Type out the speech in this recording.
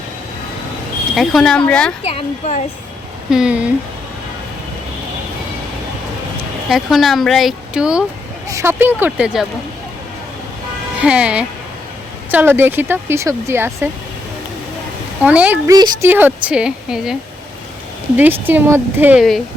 এখন আমরা ক্যাম্পাস। এখন আমরা একটু শপিং করতে যাব। হ্যাঁ, চলো দেখি তো কি সবজি আছে। অনেক বৃষ্টি হচ্ছে, এই যে বৃষ্টির মধ্যে।